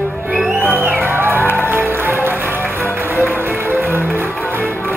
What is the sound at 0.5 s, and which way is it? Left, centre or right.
Music, right.